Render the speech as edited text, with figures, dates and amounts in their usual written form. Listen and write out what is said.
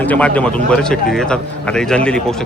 त्यांच्या माध्यमातून बरेच शेतकरी येतात. आता हे जनलेली पाहू शकता.